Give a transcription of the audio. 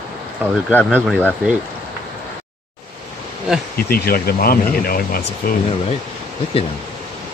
Oh, God knows when he last ate. He thinks you're like the mommy, you know, he wants the food. I know, right? Look at him.